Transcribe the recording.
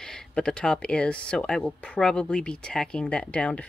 but the top is, so I will probably be tacking that down to